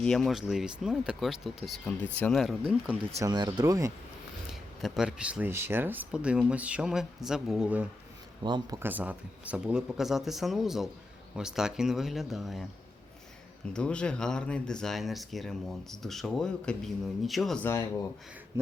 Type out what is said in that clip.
Є можливість. Ну і також тут ось кондиціонер один, кондиціонер другий. Тепер пішли ще раз, подивимось, що ми забули вам показати. Забули показати санвузол. Ось так він виглядає. Дуже гарний дизайнерський ремонт з душовою кабіною, нічого зайвого.